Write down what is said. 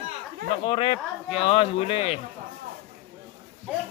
Nako, ref. Yan, huli.